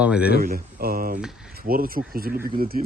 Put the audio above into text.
Devam edelim. Öyle. Bu arada çok huzurlu bir günde değil.